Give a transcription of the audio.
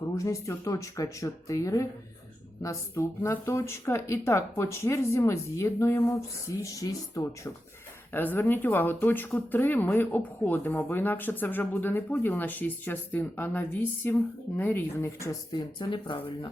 Окружністю. Точка 4, наступна точка. І так, по черзі ми з'єднуємо всі 6 точок. Зверніть увагу, точку 3 ми обходимо, бо інакше це вже буде не поділ на 6 частин, а на 8 нерівних частин. Це неправильно.